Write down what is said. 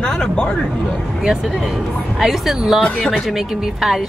Not a barter deal. Yes, it is. I used to love getting my Jamaican beef patties.